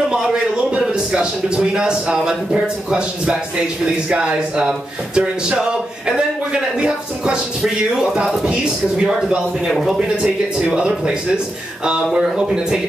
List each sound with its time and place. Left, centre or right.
0.1 s a man's voice: centre
9.7 s speech: centre
10.2 s speech: centre